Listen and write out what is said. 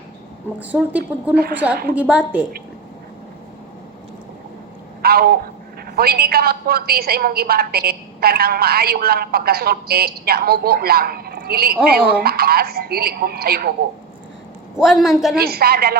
Magsulti pud kuno ko sa akong gibati. Aw, pwede ka magsulti sa imong gibati kanang maayo lang pagkasulti, nya mubo lang. Dili kayo taas, dili kung kayo mubo. Kuan man kanang Isa, dalawa.